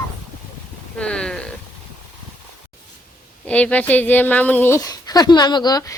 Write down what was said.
এই পাশে যে মামুনি মামা গো।